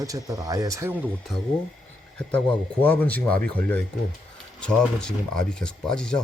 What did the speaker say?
설치했다가 아예 사용도 못하고 했다고 하고, 고압은 지금 압이 걸려 있고 저압은 지금 압이 계속 빠지죠.